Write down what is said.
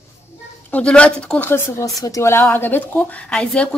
ودلوقتي تكون خلصت وصفتي، ولو عجبتكم عايزاكم.